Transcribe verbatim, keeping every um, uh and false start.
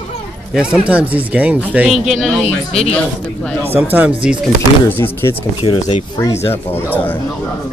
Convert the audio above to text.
Yeah, sometimes these games, they... I can't get none of these videos to play. Sometimes these computers, these kids' computers, they freeze up all the time.